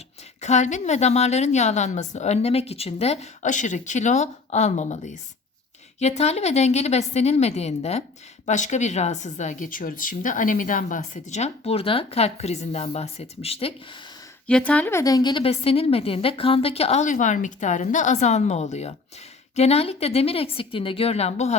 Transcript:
Kalbin ve damarların yağlanmasını önlemek için de aşırı kilo almamalıyız. Yeterli ve dengeli beslenilmediğinde başka bir rahatsızlığa geçiyoruz şimdi. Anemiden bahsedeceğim. Burada kalp krizinden bahsetmiştik. Yeterli ve dengeli beslenilmediğinde kandaki alyuvar miktarında azalma oluyor. Genellikle demir eksikliğinde görülen bu